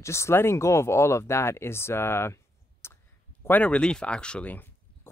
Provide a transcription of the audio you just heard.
Just letting go of all of that is quite a relief, actually.